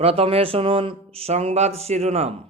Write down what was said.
প্রথমে শুনুন সংবাদ শিরোনাম।